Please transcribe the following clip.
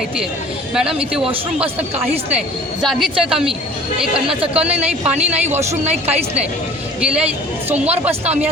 माहिती आहे मॅडम, इथे वॉशरूमपासून काहीच नाही, जागीच आहेत आम्ही. एक अन्नाचं कण नाही, पाणी नाही, वॉशरूम नाही, काहीच नाही. गेल्या सोमवारपासून आम्ही.